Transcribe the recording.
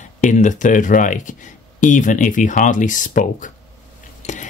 in the Third Reich, even if he hardly spoke.